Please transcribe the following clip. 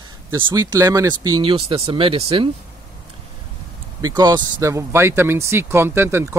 The sweet lemon is being used as a medicine because the vitamin C content and